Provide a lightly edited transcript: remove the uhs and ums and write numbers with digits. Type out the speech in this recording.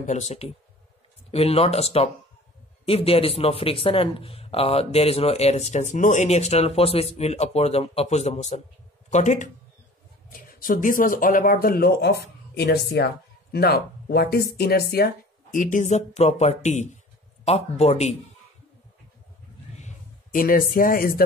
Velocity will not stop if there is no friction and there is no air resistance, no any external force which will oppose the motion. Got it? So this was all about the law of inertia. Now, what is inertia? It is a property of body. Inertia is the